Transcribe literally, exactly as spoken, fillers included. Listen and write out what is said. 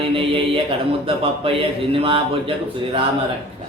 నెయ్యయ్య కడముద్ద papaya cinema బొజ్జకు Srirama Raksha.